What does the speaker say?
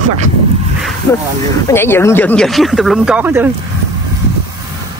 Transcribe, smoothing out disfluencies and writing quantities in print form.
Nó nhảy dựng dựng dựng tùm lum con hết trơn.